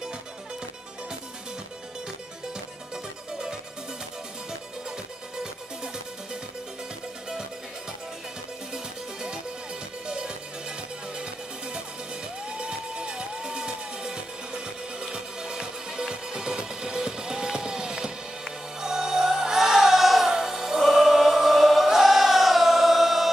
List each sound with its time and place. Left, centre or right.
8.7 s music: centre
12.5 s music: right; by 23.3 s centre